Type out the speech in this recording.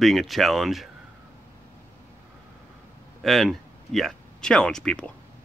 Being a challenge. And yeah, challenge people.